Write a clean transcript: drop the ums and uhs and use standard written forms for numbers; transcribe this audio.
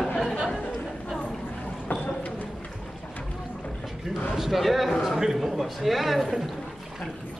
Yeah. It's really warm. Yeah. Thank you.